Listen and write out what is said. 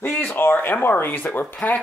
These are MREs that were packed.